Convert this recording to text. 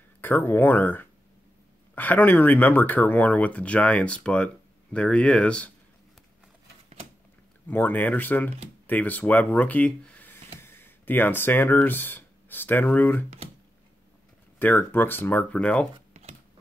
Kurt Warner. I don't even remember Kurt Warner with the Giants, but there he is. Morten Andersen, Davis Webb rookie, Deion Sanders, Stenrud, Derrick Brooks, and Mark Brunell.